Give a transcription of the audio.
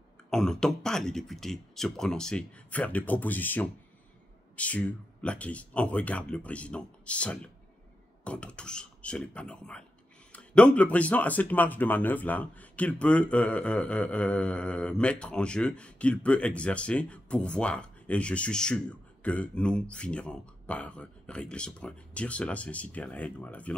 On n'entend pas les députés se prononcer, faire des propositions sur la crise. On regarde le président seul contre tous. Ce n'est pas normal. Donc le président a cette marge de manœuvre-là qu'il peut mettre en jeu, qu'il peut exercer pour voir. Et je suis sûr que nous finirons par régler ce problème. Dire cela, c'est inciter à la haine ou à la violence.